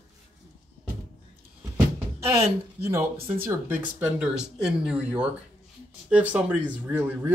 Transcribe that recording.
And, you know, since you're big spenders in New York, if somebody's really,